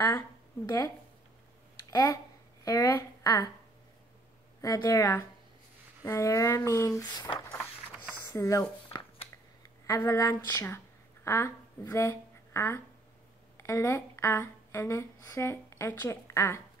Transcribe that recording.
A D E R A. Ladera. Ladera means slope. Avalancha. A V A L A N C H A.